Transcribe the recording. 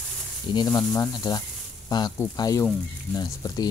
Ini teman-teman adalah paku payung. Nah, seperti